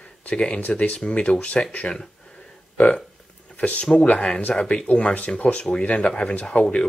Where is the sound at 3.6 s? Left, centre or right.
Left.